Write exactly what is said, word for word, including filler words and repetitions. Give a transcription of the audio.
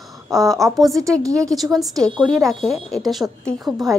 অপোজিটে গিয়ে কিছুক্ষণ স্টে করিয়ে রাখে, এটা সত্যিই খুব ভয়।